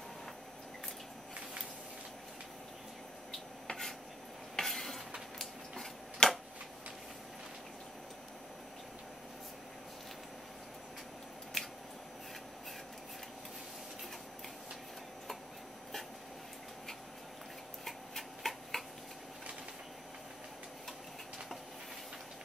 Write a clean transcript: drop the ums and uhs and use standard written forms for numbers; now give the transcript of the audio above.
(no speech)